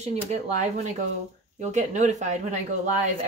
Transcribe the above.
You'll get notified when I go live.